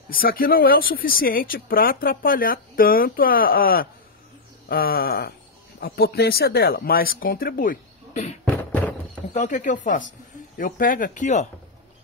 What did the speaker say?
Isso aqui não é o suficiente para atrapalhar tanto a potência dela, mas contribui. Então o que que eu faço? Eu pego aqui, ó.